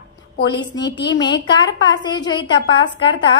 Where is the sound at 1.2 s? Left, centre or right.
Centre.